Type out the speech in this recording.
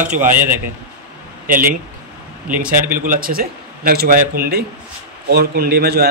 लग चुका है। ये देखें, ये लिंक सेट बिल्कुल अच्छे से लग चुका है कुंडी, और कुंडी में जो है।